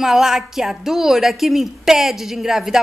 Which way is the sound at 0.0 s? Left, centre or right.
Centre.